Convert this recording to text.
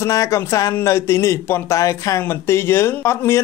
នាកំសាន្តនៅទីនេះ ប៉ុន្តែខាងមន្ទីរយើងអត់មាន។